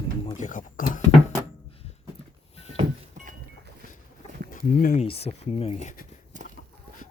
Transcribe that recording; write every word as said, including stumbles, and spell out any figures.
농막에 가볼까? 분명히 있어, 분명히.